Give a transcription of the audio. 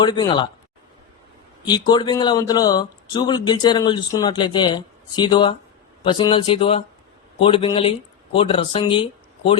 కోడిపింగళ. ఈ కోడిపింగళ వంతులో చూపులు గెలిచే రంగులు చూసుకున్నట్లయితే సీతువ, పసింగల్ సీతువ, కోడి పింగళి, కోడి రసంగి, కోడి.